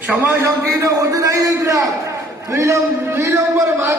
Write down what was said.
সময় সংকীর্ণ হতে নাই। 2 নম্বর।